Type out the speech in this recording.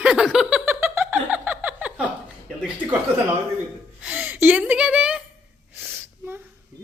ఎంత గట్టి కొడుతుందో నాకు తెలియదు. ఎందుకది?